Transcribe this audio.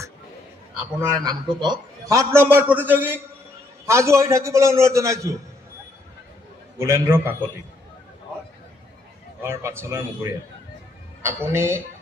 আপোনাৰ নামটো কওক। 7 নম্বৰ প্ৰতিযোগীক সাজু হৈ থাকিবলৈ অনুৰোধ জনাইছো। গোলেন্দ্ৰ কাকতি, ঘৰ পাঠশালাৰ মুগুৰীয়াত। আপুনি।